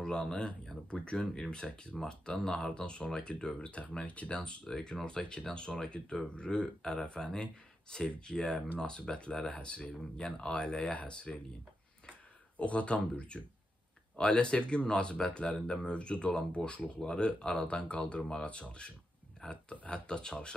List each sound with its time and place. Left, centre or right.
0.0 s speech: left
4.6 s speech: centre
12.5 s speech: left